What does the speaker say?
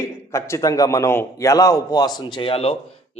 ఖచ్చితంగా మనం ఎలా ఉపవాసం చేయాలో.